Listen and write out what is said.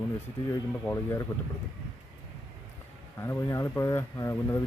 University ചോദിക്കുമ്പോൾ കോളേജുകാരെ കുറ്റപ്പെടുത്തും. അങ്ങനെ പോയി ഞങ്ങളിപ്പോൾ ഉന്നത.